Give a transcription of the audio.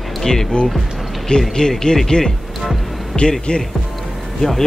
Get it, boo. Get it, get it, get it, get it. Get it, get it. Yeah.